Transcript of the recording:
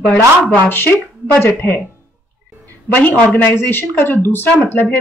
बड़ा वार्षिक बजट है। वहीं ऑर्गेनाइजेशन का जो दूसरा मतलब है